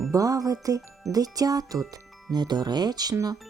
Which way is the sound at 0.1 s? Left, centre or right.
Right.